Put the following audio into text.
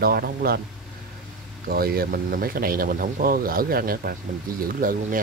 Đo nó không lên. Rồi mình mấy cái này là mình không có gỡ ra nha các bạn, mình chỉ giữ lại luôn nha.